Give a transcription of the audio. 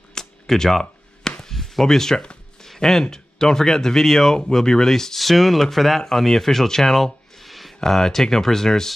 Good job. Mobius Strip. And don't forget, the video will be released soon. Look for that on the official channel, Take No Prisoners.